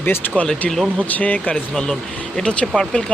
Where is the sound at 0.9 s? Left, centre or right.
Left.